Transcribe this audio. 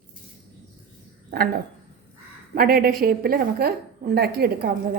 കണ്ടോ, വടയുടെ ഷേപ്പിൽ നമുക്ക് ഉണ്ടാക്കിയെടുക്കാവുന്നതാണ്.